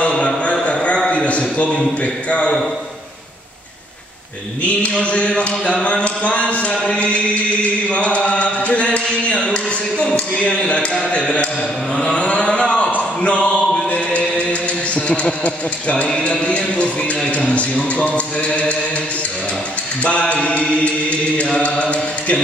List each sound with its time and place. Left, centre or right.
1.1 s a sound: left
2.2 s speech: left
4.6 s speech: left
12.0 s a sound: left
13.9 s chant: left
15.4 s speech: left
20.0 s speech: left